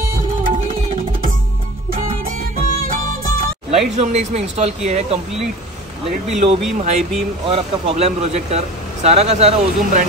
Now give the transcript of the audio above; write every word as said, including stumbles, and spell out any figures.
Light जो हमने इसमें इंस्टॉल किए है complete, let be low beam, high beam और आपका fog lamp projector, सारा का सारा ओजूम ब्रांड।